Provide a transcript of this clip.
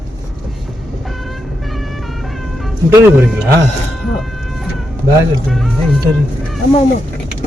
Interview போகிறீங்களா? Back எடுத்துக்கிறீங்களா interview? ஆமாம் ஆமாம்.